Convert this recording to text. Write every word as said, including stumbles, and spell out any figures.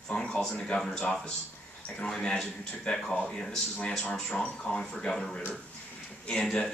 Phone calls in the governor's office. I can only imagine who took that call. You know, this is Lance Armstrong calling for Governor Ritter. And uh,